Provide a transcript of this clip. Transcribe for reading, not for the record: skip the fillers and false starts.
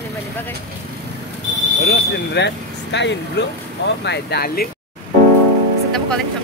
Rose in red, sky in blue. Oh my darling. Chwng tabuk college.